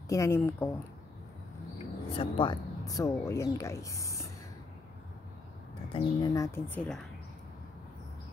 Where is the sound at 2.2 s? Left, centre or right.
Centre.